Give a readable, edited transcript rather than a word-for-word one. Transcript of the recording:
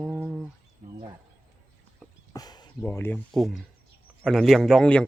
หนองลาด บ่อเลี้ยงกุ้ง อันนั้นเลี้ยงลองเลี้ยง